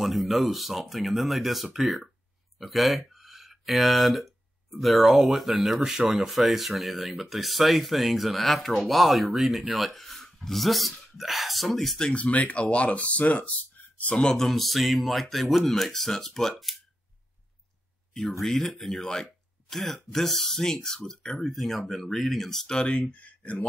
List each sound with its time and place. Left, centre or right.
0.0 s speech: centre
12.0 s speech: left
14.3 s speech: centre
18.4 s speech: centre
22.7 s speech: centre